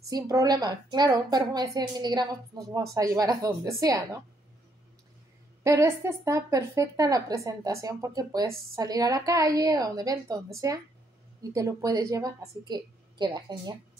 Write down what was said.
Sin problema. Claro, un perfume de 100 miligramos nos vamos a llevar a donde sea, ¿no? Pero este está perfecta la presentación porque puedes salir a la calle, a un evento, donde sea, y te lo puedes llevar, así que queda genial.